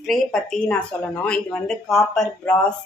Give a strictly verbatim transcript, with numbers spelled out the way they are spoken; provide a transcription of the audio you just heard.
Spray பற்றி நான் சொல்லணும். இது வந்து காப்பர் பிராஸ்.